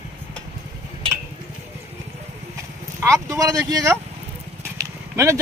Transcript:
आप दोबारा देखिएगा, मैंने।